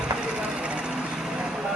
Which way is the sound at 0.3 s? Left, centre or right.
Centre.